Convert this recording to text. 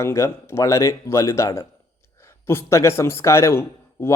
പങ്ക് വളരെ വലുതാണ്. പുസ്തക സംസ്കാരവും.